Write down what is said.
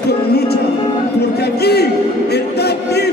La lucha, porque aquí el Tag Team.